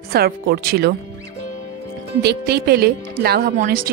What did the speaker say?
Serve করছিল। দেখতেই পেলে লাভা মনেস্ট্রি।